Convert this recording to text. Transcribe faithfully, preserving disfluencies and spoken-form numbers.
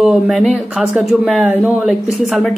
मैंने खासकर जो मैं you know like पिछले साल में।